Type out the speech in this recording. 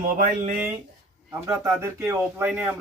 Mobile নেই, আমরা তাদেরকে অফলাইনে আমরা।